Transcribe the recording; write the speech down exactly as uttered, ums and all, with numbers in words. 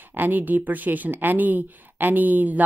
Any depreciation, any any.